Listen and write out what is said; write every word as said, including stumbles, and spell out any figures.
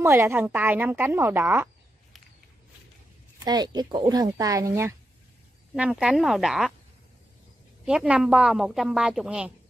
Mười là thần tài năm cánh màu đỏ. Đây cái củ thần tài này nha. Năm cánh màu đỏ. Ghép năm bo một trăm ba mươi ngàn.